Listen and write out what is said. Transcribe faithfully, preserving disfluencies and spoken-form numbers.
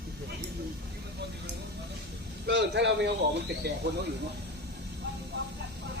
เออถ้าเราไม่เอาออกมันจะแก่คนเขาอยู่เนาะ